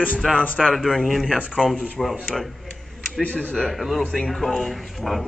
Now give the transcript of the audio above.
Just started doing in-house comms as well. So this is a little thing called.